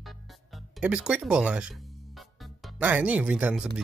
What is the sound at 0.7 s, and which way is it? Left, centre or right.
Speech, centre.